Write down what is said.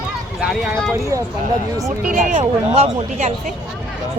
લારી અહીંયા પડી 15 દિવસ. મોટી લેવી, ઊંઘવા મોટી ચાલશે.